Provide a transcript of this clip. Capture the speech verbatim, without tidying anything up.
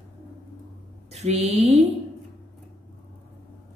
three.